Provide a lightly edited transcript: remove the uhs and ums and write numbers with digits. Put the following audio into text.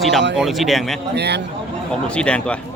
สีดำออกลูกสีแดงไหม แมน ออกลูกสีแดงตัว